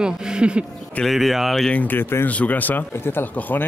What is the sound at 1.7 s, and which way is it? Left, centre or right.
Speech, left.